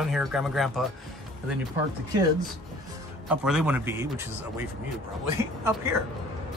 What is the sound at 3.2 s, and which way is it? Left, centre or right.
Speech, centre.